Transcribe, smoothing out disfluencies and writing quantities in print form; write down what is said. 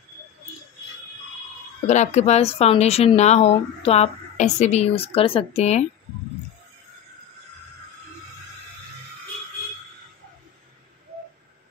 अगर आपके पास फाउंडेशन ना हो तो आप ऐसे भी यूज़ कर सकते हैं।